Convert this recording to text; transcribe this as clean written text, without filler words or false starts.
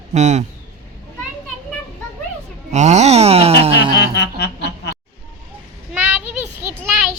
पण त्यांना बघू नाही शकत. हा. माझी बिस्किटला.